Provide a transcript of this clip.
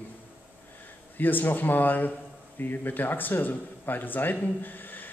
Hier ist nochmal die mit der Achse, also beide Seiten.